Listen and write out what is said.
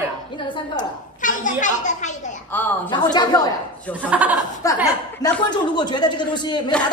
你哪能3票了？他一个，他一个，他一个呀。哦，然后加票呀。不，那观众如果觉得这个东西没拿到。